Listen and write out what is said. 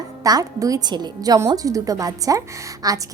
তার দুই ছেলে, যমজ দুটো বাচ্চার আজকে।